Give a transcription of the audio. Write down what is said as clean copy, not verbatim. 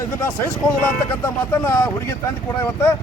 ಇದನ್ನ ಸಹಿಸ್ಕೊಳ್ಳೋದಿಲ್ಲ ಅಂತಕ್ಕಂಥ ಮಾತನ್ನ ಹುಡುಗಿ ತಂದೆ ಕೂಡ ಇವತ್ತು.